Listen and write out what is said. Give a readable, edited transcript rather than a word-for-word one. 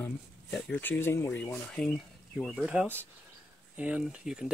at your choosing where you want to hang your birdhouse, and you can